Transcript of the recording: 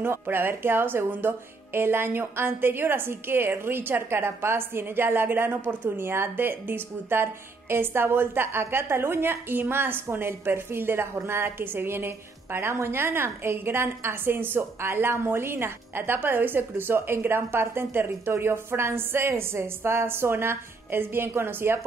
Por haber quedado segundo el año anterior, así que Richard Carapaz tiene ya la gran oportunidad de disputar esta Volta a Cataluña y más con el perfil de la jornada que se viene para mañana, el gran ascenso a La Molina. La etapa de hoy se cruzó en gran parte en territorio francés. Esta zona es bien conocida.